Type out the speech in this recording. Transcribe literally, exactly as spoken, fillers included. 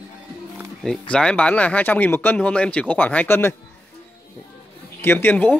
Đấy, giá em bán là hai trăm nghìn một cân, hôm nay em chỉ có khoảng hai cân thôi. Kiếm Tiên Vũ.